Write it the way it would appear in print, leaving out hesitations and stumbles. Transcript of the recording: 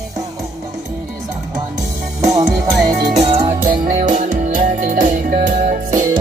ก็คงต้องมีสักวัน บ่มีไผที่จะเก่งในวันและที่ได้เกิดเสี